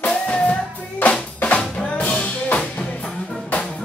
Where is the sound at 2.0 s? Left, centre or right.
Left.